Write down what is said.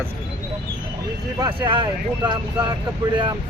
ही जी भाषा आहे, बूट आमचा, कपडे आमचा.